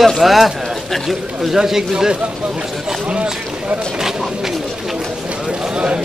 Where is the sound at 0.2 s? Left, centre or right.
Centre.